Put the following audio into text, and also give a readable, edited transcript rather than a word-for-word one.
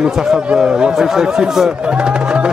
المنتخب الوطني شاركتي في.